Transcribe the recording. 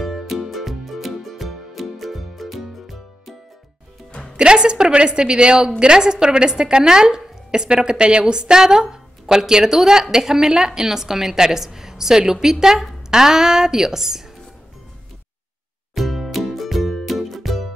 Gracias por ver este video, gracias por ver este canal. Espero que te haya gustado. Cualquier duda, déjamela en los comentarios. Soy Lupita, adiós.